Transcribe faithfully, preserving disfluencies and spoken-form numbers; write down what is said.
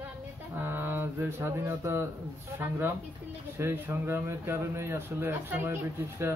যে স্বাধীনতা সংগ্রাম, সেই সংগ্রামের কারণেই আসলে একসময় ব্রিটিশরা।